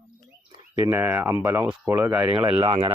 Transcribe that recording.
പിന്നെ അമ്പലം, സ്കൂള് കാര്യങ്ങളെല്ലാം അങ്ങനെ.